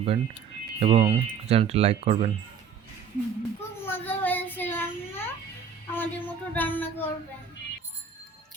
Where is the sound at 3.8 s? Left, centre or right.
Centre.